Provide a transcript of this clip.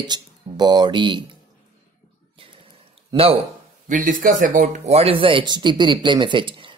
Body. Now we'll discuss about what is the HTTP reply message.